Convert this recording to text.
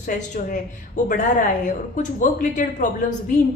Stress जो है वो बढ़ा रहा है और कुछ work related problems भी।